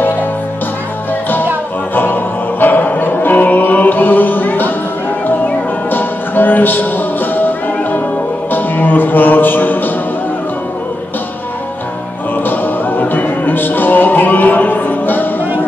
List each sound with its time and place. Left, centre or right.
2.6 s music: left
12.4 s music: left